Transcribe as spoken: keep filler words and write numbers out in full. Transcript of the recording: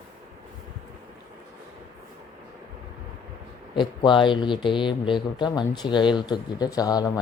ఎక్కువ ఆయిల్ గిట్ట ఏం లేకుండా మంచిగా హెల్త్కి గిట్ట చాలా.